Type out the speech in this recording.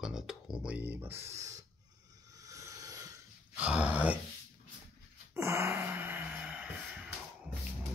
かなと思います。はい。